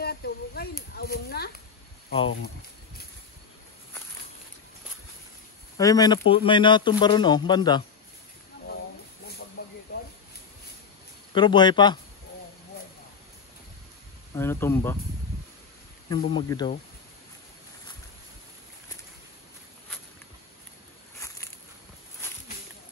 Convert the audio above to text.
Tubo kay awong na. Oo nga. Ay, may natumba ron oh, banda. Pero buhay pa. Ay, natumba. Yung bumagyo daw.